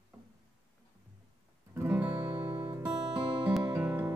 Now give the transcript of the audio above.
(no speech)